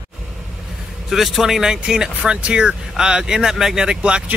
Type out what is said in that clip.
So this 2019 Frontier in that magnetic black, just